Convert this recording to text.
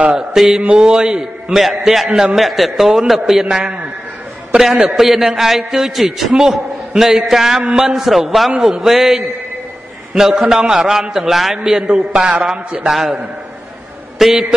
ទី1 មតនមតតោនិព្វានំ ព្រះនិព្វាននឹងឯងគឺជាឈ្មោះនៃការមិនស្រវឹងវង្វេងនៅក្នុងអារម្មណ៍ទាំងឡាយ មានរូបារម្មណ៍ជាដើម។ ទី